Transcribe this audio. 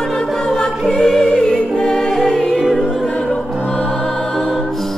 なたは聞いているだろうか。